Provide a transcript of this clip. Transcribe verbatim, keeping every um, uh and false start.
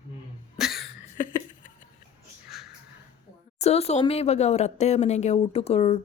So ಸೌಮ್ಯ ಇವಾಗ ಅವ್ರ ಅತ್ತೆ ಮನೆಗೆ ಊಟಕ್ಕೆ.